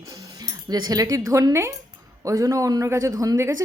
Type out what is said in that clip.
যে ছেলেটির ধন নেই, ওই জন্য অন্যর কাছে ধন দেখেছে।